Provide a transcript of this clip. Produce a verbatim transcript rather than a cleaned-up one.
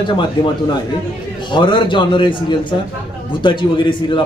माध्यमातून आहे. Horror genre आहे सिरियलचा, भूताची वगैरे सिरियल.